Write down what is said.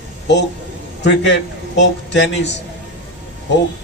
হোক ক্রিকেট, হোক টেনিস, হোক।